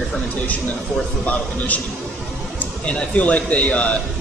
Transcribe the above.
Fermentation, and a fourth for bottle conditioning. And I feel like they